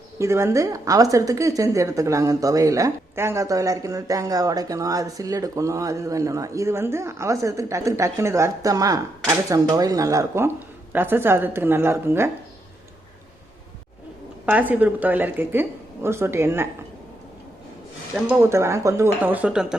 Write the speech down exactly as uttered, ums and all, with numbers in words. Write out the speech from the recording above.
இது வந்து அவசரத்துக்கு செஞ்சு எடுத்துக்கலாங்க. துவையில தேங்காய் துவையல் அரைக்கணும், தேங்காய் உடைக்கணும், அது சில்லு எடுக்கணும், அது இது பண்ணணும். இது வந்து அவசரத்துக்கு டக்கு டக்குன்னு இது வறுத்தமாக அரைச்சோம் துவையல் நல்லாயிருக்கும். ரச சாதத்துக்கு நல்லாயிருக்குங்க. பாசிப்பருப்பு துவையல் அரைக்கிறதுக்கு ஒரு சொட்டு எண்ணெய், ரொம்ப ஊற்ற வேணாம், கொஞ்சம் ஊற்ற, ஒரு சொட்டு.